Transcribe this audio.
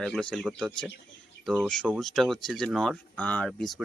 পায়রাগুলো সেল করতে হচ্ছে। তো সবুজটা হচ্ছে যে নর, আর বিস্কুট।